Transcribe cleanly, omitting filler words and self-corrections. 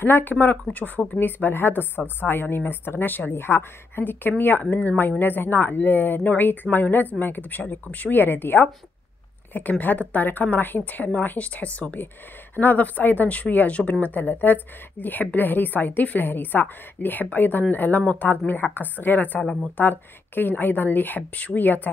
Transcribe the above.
هنا كما راكم تشوفوا بالنسبة لهذا الصلصه يعني ما استغناش عليها. عندي كمية من المايونيز، هنا نوعية المايونيز ما نكذبش عليكم شوية رديئة، لكن بهذه الطريقة ما راحينش تحسوا به. هنا ضفت أيضا شوية جبن مثلثات، اللي يحب الهريسه يضيف الهريسه، اللي يحب أيضا la moutarde ملعقة صغيرة تاع la moutarde، كاين أيضا اللي يحب شوية تاع.